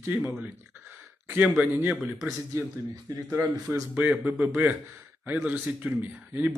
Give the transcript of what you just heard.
Детей малолетних. Кем бы они ни были, президентами, директорами ФСБ, БББ, они должны сидеть в тюрьме. Я не